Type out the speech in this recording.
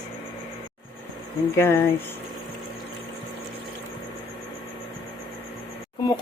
Yan guys.